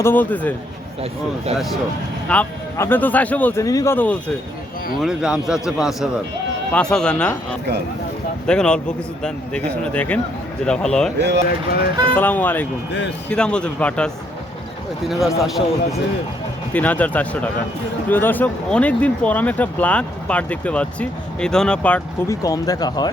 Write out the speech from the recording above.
কত বলতেছে? 400। আপনি তো 400 বলছেন, ইনি কত বলছে? উনি দাম চাচ্ছে 5000। 5000 না? দেখেন অল্প কিছু দাম দেখে শুনে দেখেন যেটা ভালো হয়। আসসালামু আলাইকুম। কি দাম বলছে পাটাস? 3400 বলতেছে। 3400 টাকা। প্রিয় দর্শক, অনেকদিন পর আমি একটা ব্ল্যাক পাট দেখতে পাচ্ছি। এই ধরনের পাট খুবই কম দেখা হয়।